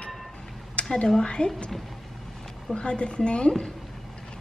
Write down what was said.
هذا واحد وهذا اثنين.